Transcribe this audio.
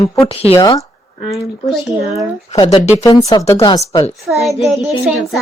Put here I am put here for the defense of the gospel. For the defense.